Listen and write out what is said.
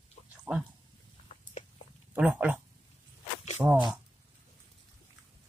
Sok, Mang. Alah, alah. Oh.